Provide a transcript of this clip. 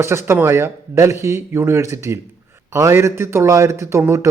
പ്രശസ്തമായ ഡൽഹി യൂണിവേഴ്സിറ്റിയിൽ. 1991.